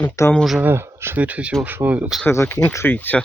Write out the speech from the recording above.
Там уже швидше всього, що все закінчується.